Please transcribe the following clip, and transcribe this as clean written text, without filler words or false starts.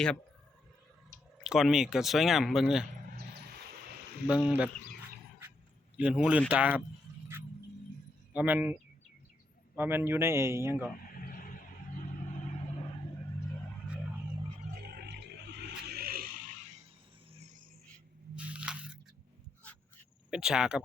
ครับ ก้อนเมฆก็สวยงาม เบิ่งเลย เบิ่งแบบลื่นหูลื่นตาครับ ว่าแม่นอยู่ในไอ้หยังเกาะ เป็นฉากครับ